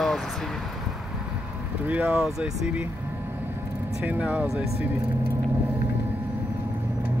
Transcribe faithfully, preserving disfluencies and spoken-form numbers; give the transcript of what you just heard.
Dollars a C D, three dollars a C D, ten dollars a C D.